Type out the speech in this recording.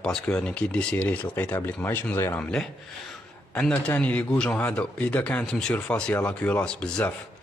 Parce que أنا كي ديسيريت لقيتها بليك ماهيش مزيره مليح. عندنا تاني les goujons هذا، إذا كانت مسورفاسيا la culasse بزاف.